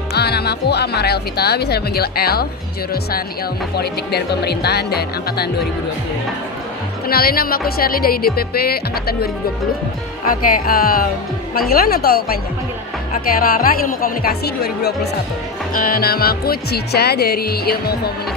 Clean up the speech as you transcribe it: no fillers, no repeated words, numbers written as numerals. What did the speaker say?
Namaku Amara Elvita, bisa dipanggil L, jurusan Ilmu Politik dan Pemerintahan dan angkatan 2020. Kenalin, namaku Shirley dari DPP angkatan 2020. Oke, panggilan atau panjang? Panggilan. Oke, Rara, Ilmu Komunikasi 2021. Namaku Cica dari Ilmu Komunikasi.